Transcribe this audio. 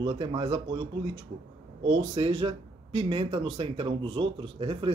Lula tem mais apoio político. Ou seja, pimenta no centrão dos outros é refresco.